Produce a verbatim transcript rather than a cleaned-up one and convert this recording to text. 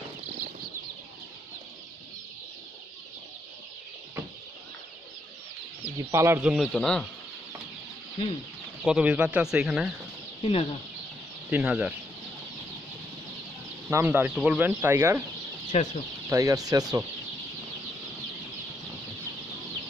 কি পালার জন্যই তো না? হুম। কত পিস বাচ্চা আছে এখানে? তিন হাজার। তিন হাজার। নামটা একটু বলবেন? টাইগার সেসো। টাইগার সেসো।